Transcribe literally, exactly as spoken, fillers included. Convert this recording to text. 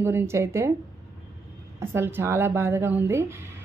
గురించి అయితే అసలు చాలా బాధగా ఉంది.